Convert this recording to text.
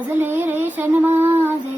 वाजले रे शन माझे.